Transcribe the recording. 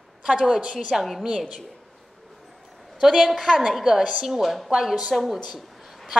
它就会趋向于灭绝。昨天看了一个新闻，关于生物体。